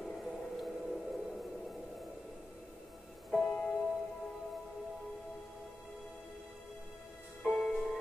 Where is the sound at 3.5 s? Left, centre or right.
Centre.